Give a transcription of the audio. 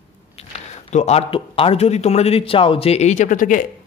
তো আর যদি তোমরা যদি চাও যে এই চ্যাপ্টার থেকে